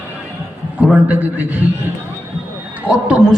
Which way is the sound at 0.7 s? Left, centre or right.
Centre.